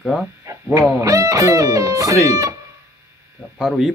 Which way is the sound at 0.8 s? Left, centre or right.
Right.